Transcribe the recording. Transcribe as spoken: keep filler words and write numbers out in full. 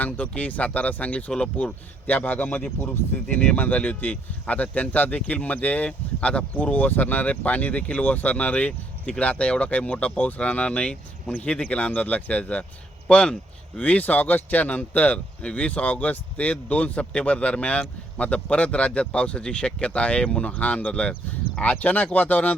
सांगतो की सातारा, सांगली, सोलापूर त्या भागामध्ये पूरस्थिती निर्माण झाली होती. आता त्यांचा देखील मध्ये आता पूर ओसरणार आहे, पाणी देखील ओसरणार आहे. तिकडे आता एवढा काही मोठा पाऊस राहणार नाही, म्हणून हे देखील अंदाज लक्षात यायचा. पण वीस ऑगस्टच्या नंतर, वीस ऑगस्ट ते दोन सप्टेंबर दरम्यान मात्र परत राज्यात पावसाची शक्यता आहे, म्हणून हा अंदाज लागला. अचानक वातावरणात.